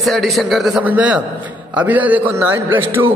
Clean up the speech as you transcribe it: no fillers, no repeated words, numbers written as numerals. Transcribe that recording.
Addition करते समझ में आया। अभी इधर देखो 9 + 2।